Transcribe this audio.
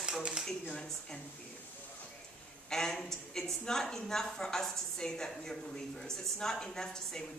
Both ignorance and fear. And it's not enough for us to say that we are believers. It's not enough to say we